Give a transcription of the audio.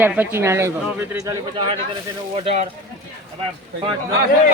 25 ના લઈ. 9, 20, 30, 40, 50, 60, 70, 80, 90, 18, 5.